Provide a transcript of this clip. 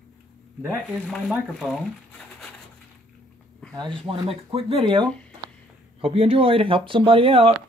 That is my microphone. I just want to make a quick video. Hope you enjoyed. Helped somebody out.